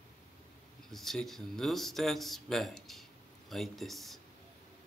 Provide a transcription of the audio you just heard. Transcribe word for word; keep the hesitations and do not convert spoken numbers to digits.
Let's take some little steps back, like this.